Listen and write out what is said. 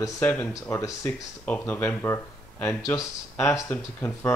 The 7th or the 6th of November and just ask them to confirm.